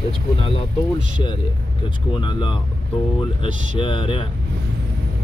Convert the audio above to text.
كتكون على طول الشارع، كتكون على طول الشارع.